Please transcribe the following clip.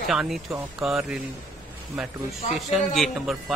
Chandni Chowk का rail metro station gate number 5।